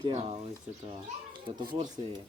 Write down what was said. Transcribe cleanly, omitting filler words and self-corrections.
হ্যাঁ, হয়েছে তো। তো পড়ছে।